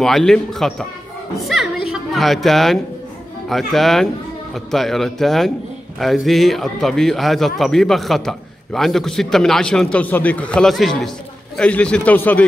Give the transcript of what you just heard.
معلم خطأ. هاتان الطائرتان، هذه الطبيب، هذا الطبيبة خطأ. يبقى عندكم 6 من 10 أنت وصديقك. خلاص اجلس، اجلس أنت وصديقك.